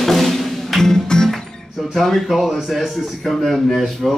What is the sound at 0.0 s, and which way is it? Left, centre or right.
Music, centre.